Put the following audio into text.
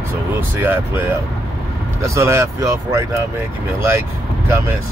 So we'll see how it play out. That's all I have for y'all for right now, man. Give me a like, comment.